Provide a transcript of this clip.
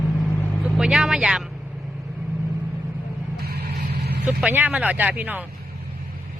ซุปเปอร์ย่ามายาม ซุปเปอร์ย่ามาหล่อจ้าพี่น้อง